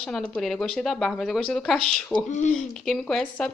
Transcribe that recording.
Apaixonada por ele. Eu gostei da barba, mas eu gostei do cachorro. Que quem me conhece sabe.